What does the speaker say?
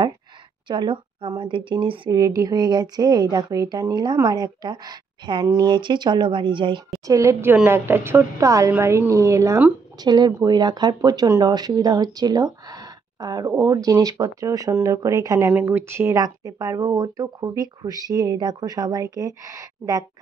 চলো আমাদের জিনিস রেডি হয়ে গেছে। এই দেখো এটা নিলাম আর একটা ফ্যান নিয়েছি। চলো বাড়ি যাই। ছেলের জন্য একটা ছোট্ট আলমারি নিয়ে এলাম। ছেলের বই রাখার প্রচণ্ড অসুবিধা হচ্ছিল, আর ওর জিনিসপত্র সুন্দর করে এখানে আমি গুছিয়ে রাখতে পারবো। ও তো খুবই খুশি। এই দেখো সবাইকে।